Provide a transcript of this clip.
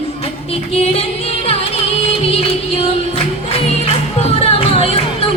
അട്ടിക്കിടന്നിടാനേ വിരിക്കും. ചിന്തയിലപ്പുറമായൊന്നും.